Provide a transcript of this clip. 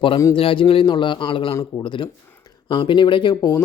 പുറം രാജ്യങ്ങളിൽ നിന്നുള്ള ആളുകളാണ് കൂടുതലും. പിന്നെ ഇവിടേക്ക് പോകുന്ന.